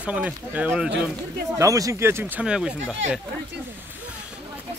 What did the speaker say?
사모님, 예, 오늘 지금 나무 심기에 지금 참여하고 있습니다. 예.